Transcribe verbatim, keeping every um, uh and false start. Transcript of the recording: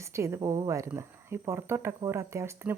ചെയ്ത് പോവുമായിരുന്നു. ഈ പുറത്തോട്ടൊക്കെ ഓരോ അത്യാവശ്യത്തിന്.